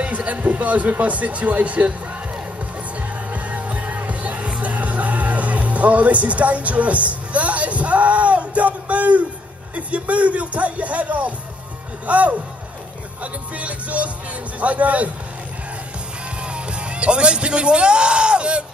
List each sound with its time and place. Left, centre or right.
0.0 s speech: right
3.0 s music: right
9.8 s speech: right
16.3 s speech: right